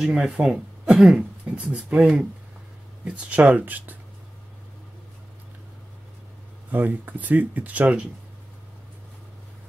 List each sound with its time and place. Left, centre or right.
0.0 s speech: centre
6.7 s speech: right